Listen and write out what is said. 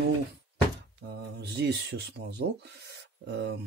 Здесь все смазал.